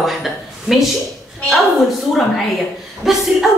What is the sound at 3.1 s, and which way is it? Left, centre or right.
Speech, centre.